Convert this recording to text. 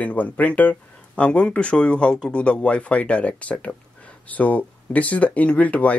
In one printer. I'm going to show you how to do the Wi-Fi direct setup. So this is the inbuilt Wi-Fi.